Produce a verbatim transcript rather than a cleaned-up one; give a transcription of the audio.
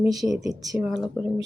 মিশিয়ে দিচ্ছি ভালো করে।